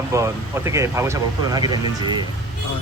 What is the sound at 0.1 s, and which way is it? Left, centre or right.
Speech, centre.